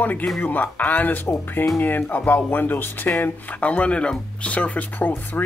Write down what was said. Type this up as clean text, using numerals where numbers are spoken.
Want to give you my honest opinion about Windows 10. I'm running a Surface Pro 3.